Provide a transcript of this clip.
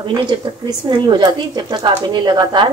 अब इन्हें जब तक क्रिस्प नहीं हो जाती जब तक आप इन्हें लगातार।